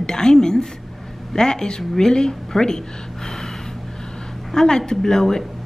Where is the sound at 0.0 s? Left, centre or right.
Left.